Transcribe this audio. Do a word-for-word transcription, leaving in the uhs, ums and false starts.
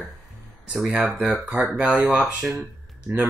So we have the cart value option, number.